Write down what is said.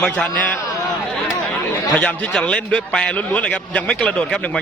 บางชันนะฮะ พยายามที่จะเล่นด้วยแปรล้วนๆเลยครับยังไม่กระโดดครับหนึ่งบาง